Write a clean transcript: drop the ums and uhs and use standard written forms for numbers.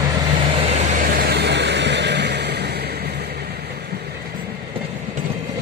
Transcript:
(no speech)